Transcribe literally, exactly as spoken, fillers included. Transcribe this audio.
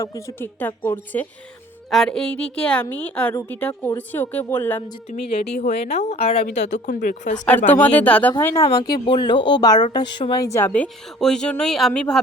সব কিছু ঠিকঠাক করছে। আর এইদিকে আমি রুটিটা করছি, ওকে বললাম যে তুমি রেডি হয়ে নাও আর আমি ততক্ষণ ব্রেকফাস্ট। আর তোমাদের দাদাভাই না আমাকে বলল ও বারোটার সময় যাবে, ওই জন্যই আমি ভাব।